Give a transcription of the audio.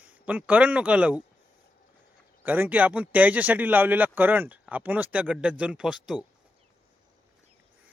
पण करंट नका लावू, कारण की आपण त्याच्यासाठी लावलेला करंट आपणच त्या गड्ड्यात जाऊन फसतो.